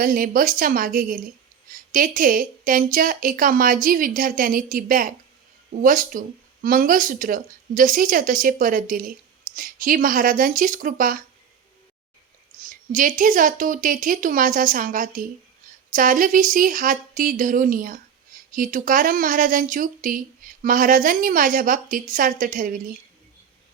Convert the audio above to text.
बसच्या मागे गेले. तेथे त्यांच्या एका माजी विद्यार्थ्याने ती बॅग, वस्तू, मंगळसूत्र जसेच्या तसे परत दिले. ही महाराजांचीच कृपा. जेथे जातो तेथे तू माझा सांगाती, चालविसी हाती धरोनिया, ही तुकाराम महाराजांची उक्ती महाराजांनी माझ्या बाबतीत सार्थ ठरविली.